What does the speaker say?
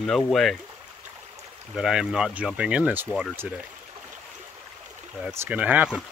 No way that I am not jumping in this water today. That's going to happen.